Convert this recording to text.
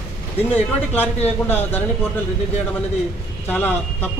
దీని మీద ఎటువంటి క్లారిటీ లేకుండా ధరణి పోర్టల్ రిలీజ్ చేయడం అనేది చాలా తప్పు.